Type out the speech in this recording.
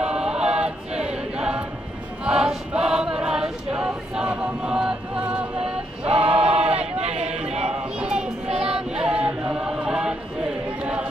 Аж попрощался.